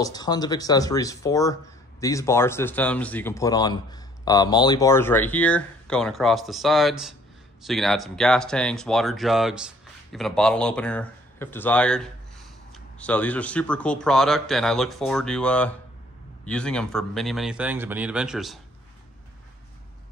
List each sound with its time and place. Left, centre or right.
0.0 s speech: centre